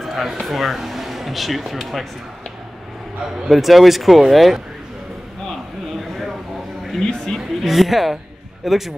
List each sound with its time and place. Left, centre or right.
0.0 s speech: centre
3.4 s speech: centre
5.9 s a sound: centre
7.0 s speech: centre
7.3 s speech: centre